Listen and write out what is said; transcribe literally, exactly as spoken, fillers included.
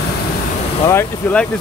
All right, if you like this.